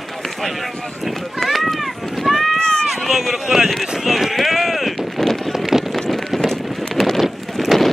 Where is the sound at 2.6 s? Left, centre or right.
Left.